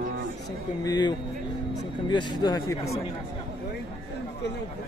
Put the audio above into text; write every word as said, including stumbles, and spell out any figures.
cinco mil. cinco mil esses dois aqui, pessoal.